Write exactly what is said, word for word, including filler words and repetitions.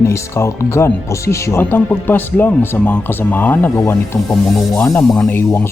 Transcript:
Na scout gun position at ang pagpaslang sa mga kasamahan, nagawa nitong pamunuan ang mga naiwang.